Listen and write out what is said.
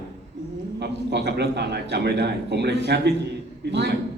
ครับพอกลับแล้วตาลายจำไม่ได้ ผมเลย cast วิธีใหม่